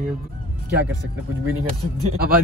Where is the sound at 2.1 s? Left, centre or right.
Right.